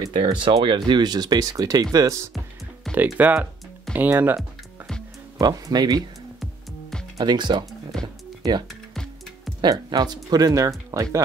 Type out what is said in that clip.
Right there. So all we got to do is just basically take this, take that, and, well, maybe. I think so. Yeah. There. Now it's put in there like that.